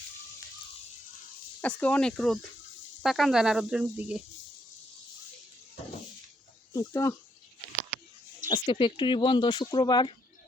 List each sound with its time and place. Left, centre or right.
1.6 s cricket: centre
6.7 s speech: centre
8.4 s speech: centre